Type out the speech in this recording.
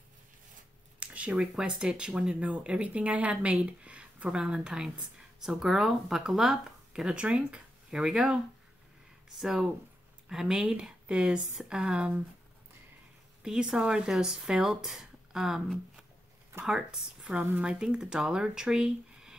She requested, she wanted to know everything I had made for Valentine's. So girl, buckle up, get a drink. Here we go. So I made this, these are those felt hearts from, I think, the Dollar Tree.